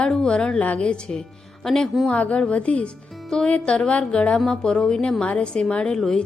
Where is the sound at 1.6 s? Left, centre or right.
Centre.